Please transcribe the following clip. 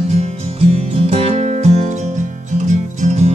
(no speech)